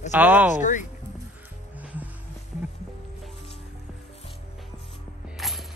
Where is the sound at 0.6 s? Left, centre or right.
Left.